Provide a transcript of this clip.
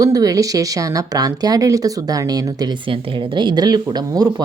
ಒಂದು ವೇಳೆ ಶೇರ್ಷಾನ ಪ್ರಾಂತ್ಯಾಡಳಿತ ಸುಧಾರಣೆಯನ್ನು ತಿಳಿಸಿ ಅಂತ ಹೇಳಿದರೆ ಇದರಲ್ಲಿ ಕೂಡ 3.